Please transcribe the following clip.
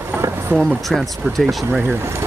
Form of transportation right here.